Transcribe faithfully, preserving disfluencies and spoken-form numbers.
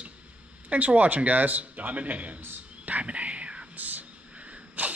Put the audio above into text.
Thanks for watching, guys. Diamond hands. Diamond hands.